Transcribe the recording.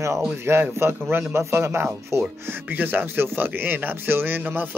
I always gotta fucking run to my fucking mouth for. Because I'm still fucking in. I'm still in my